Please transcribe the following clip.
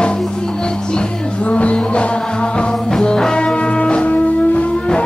You see the tears rolling down the street.